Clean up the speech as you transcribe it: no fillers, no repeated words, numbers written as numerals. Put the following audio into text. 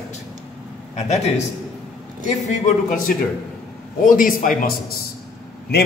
And that is, if we were to consider all these five muscles, namely